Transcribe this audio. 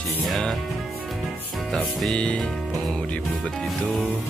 Tetapi pengemudi Bluebird itu